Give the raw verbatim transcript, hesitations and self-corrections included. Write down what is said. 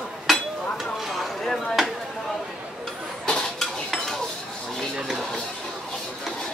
और ये ले लेना थोड़ा।